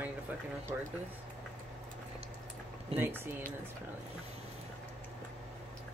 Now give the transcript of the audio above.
I need to fucking record this. Night scene is probably.